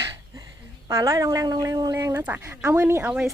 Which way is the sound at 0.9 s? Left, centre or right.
Right.